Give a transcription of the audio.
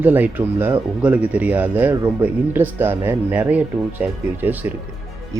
இந்த லைட்ரூமில் உங்களுக்கு தெரியாத ரொம்ப இன்ட்ரெஸ்டான நிறைய tools and features இருக்குது.